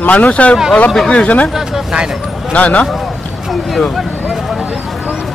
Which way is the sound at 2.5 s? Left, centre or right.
Left.